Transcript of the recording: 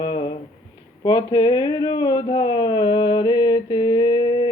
পথের ধারেতে।